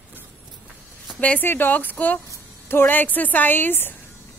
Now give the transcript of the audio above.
वैसे डॉग्स को थोड़ा एक्सरसाइज।